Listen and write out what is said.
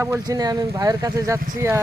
বলছি না, আমি ভাইয়ের কাছে যাচ্ছি।